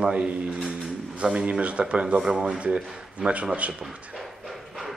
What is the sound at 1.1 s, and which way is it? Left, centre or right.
Speech, right.